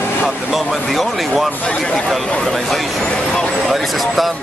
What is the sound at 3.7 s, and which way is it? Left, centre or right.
Speech, centre.